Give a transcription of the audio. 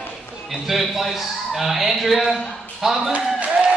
In third place, Andrea Hartman.